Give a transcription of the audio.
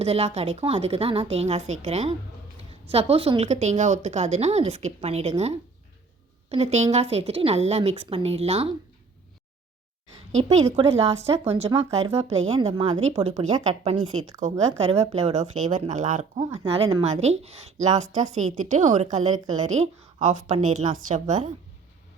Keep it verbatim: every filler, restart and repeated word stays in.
கூடுதலாக கிடைக்கும். அதுக்கு தான் நான் தேங்காய் சேர்க்குறேன். சப்போஸ் உங்களுக்கு தேங்காய் ஒத்துக்காதுன்னா அதை ஸ்கிப் பண்ணிவிடுங்க. இந்த தேங்காய் சேர்த்துட்டு நல்லா மிக்ஸ் பண்ணிடலாம். இப்போ இது கூட லாஸ்ட்டாக கொஞ்சமாக கருவேப்பிலையை இந்த மாதிரி பொடி பொடியாக கட் பண்ணி சேர்த்துக்கோங்க. கருவேப்பிலையோட ஃப்ளேவர் நல்லாயிருக்கும். அதனால் இந்த மாதிரி லாஸ்ட்டாக சேர்த்துட்டு ஒரு கலர் கலரி ஆஃப் பண்ணிடலாம் ஸ்டவ்வை.